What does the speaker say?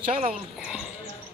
Cealaltă.